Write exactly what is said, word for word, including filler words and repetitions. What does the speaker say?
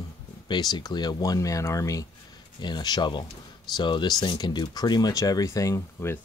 Basically a one-man army in a shovel. So this thing can do pretty much everything with.